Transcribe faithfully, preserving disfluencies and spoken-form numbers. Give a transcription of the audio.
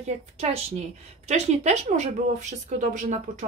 Jak wcześniej. Wcześniej też może było wszystko dobrze na początku.